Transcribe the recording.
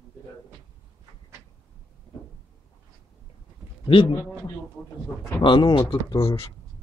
Видно? А, ну вот тут тоже.